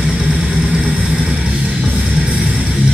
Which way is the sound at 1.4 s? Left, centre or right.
Right.